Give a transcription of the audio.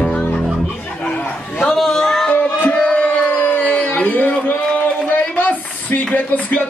どうも。オッケー、ありがとうございます。シークレットスクワッ。